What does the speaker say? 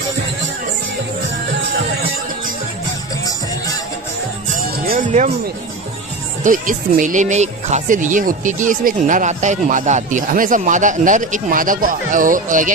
तो इस मेले में एक खासियत ये होती है कि इसमें एक नर आता है, एक मादा आती है। हमेशा मादा नर एक मादा को क्या।